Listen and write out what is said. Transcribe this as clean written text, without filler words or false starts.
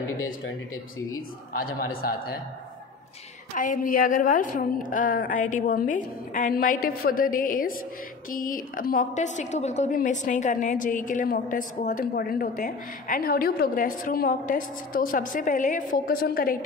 20 days 20 tip series. आज हमारे साथ है। I am Riya Agarwal from IIT Bombay and my tip for the day is कि mock test एक तो बिल्कुल भी मिस नहीं करने हैं। जेईई के लिए मॉक टेस्ट बहुत इंपॉर्टेंट होते हैं। And how do you progress through mock test? तो सबसे पहले focus on correcting.